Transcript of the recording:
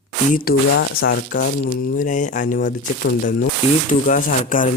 ഈ തുക സർക്കാർ മുൻകൂറായി അനുവദിച്ചിട്ടുണ്ടെന്നും ഈ തുക സർക്കാരിന്റെ.